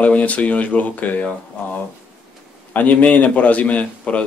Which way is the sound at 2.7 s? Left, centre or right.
Left.